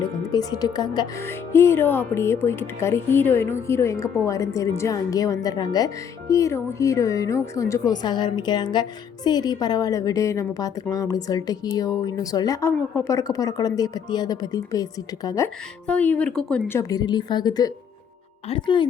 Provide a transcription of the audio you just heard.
வந்து பேசிகிட்டு இருக்காங்க. ஹீரோ அப்படியே போய்கிட்டு இருக்காரு. ஹீரோயினும் ஹீரோ எங்கே போவாருன்னு தெரிஞ்சு அங்கேயே வந்துடுறாங்க. ஹீரோவும் ஹீரோயினும் கொஞ்சம் க்ளோஸ் ஆக ஆரம்பிக்கிறாங்க. சரி பரவாயில்ல விடு, நம்ம பார்த்துக்கலாம் அப்படின்னு சொல்லிட்டு ஹீரோயினும் சொல்ல அவங்க பிறக்க போகிற குழந்தைய பற்றி அதை பற்றி பேசிகிட்டு இருக்காங்க. ஸோ இவருக்கும் கொஞ்சம் அப்படியே ரிலீஃப் ஆகுது. அடுத்த.